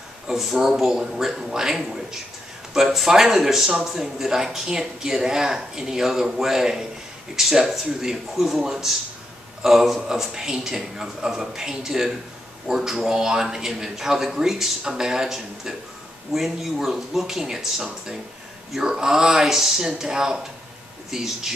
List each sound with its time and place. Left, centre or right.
0.3 s a man's voice: centre